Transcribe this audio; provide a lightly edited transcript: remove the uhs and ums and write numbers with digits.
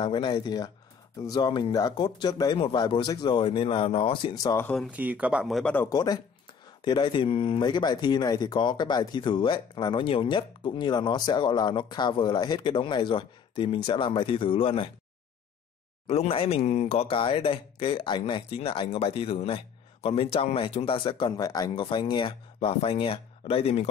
Làm cái này thì do mình đã code trước đấy một vài project rồi nên là nó xịn sò hơn khi các bạn mới bắt đầu code đấy. Thì đây thì mấy cái bài thi này thì có cái bài thi thử ấy là nó nhiều nhất, cũng như là nó sẽ gọi là nó cover lại hết cái đống này rồi. Thì mình sẽ làm bài thi thử luôn này. Lúc nãy mình có cái đây, cái ảnh này chính là ảnh của bài thi thử này. Còn bên trong này chúng ta sẽ cần phải ảnh của file nghe và file nghe. Ở đây thì mình có.